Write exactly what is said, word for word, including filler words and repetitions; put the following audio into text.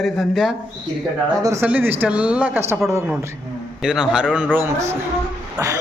ದಂಧ್ಯ. ಅದ್ರ ಸಲ್ಲಿದ ಇಷ್ಟೆಲ್ಲ ಕಷ್ಟಪಡ್ಬೇಕು ನೋಡ್ರಿ. ಇದು ನಮ್ಮ ಹರುಣ್ ರೂಮ್ಸ್.